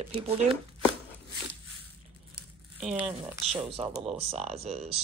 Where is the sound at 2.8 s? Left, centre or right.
Centre.